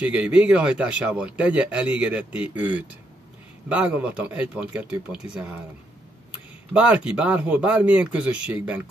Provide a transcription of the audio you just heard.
Végrehajtásával tegye elégedetté őt. Bhagavatam 1.2.13. Bárki, bárhol, bármilyen közösségben.